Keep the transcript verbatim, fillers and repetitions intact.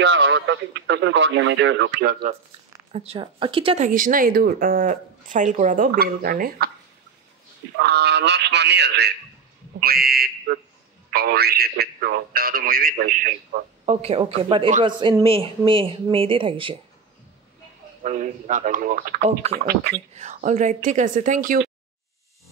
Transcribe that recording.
Session court nimite rukhi ase. Acha, ketia thakishe na etu file kura toh bail karne? Last month hi ase. Moi pahorise date toh, ta toh moi bi jaise. Okay, okay, but it was in May, May, May te thakishe. Okay, okay. All right, thik ase, thank you.